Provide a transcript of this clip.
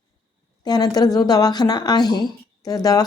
त्यानंतर जो दवाखाना आहे तर दवा.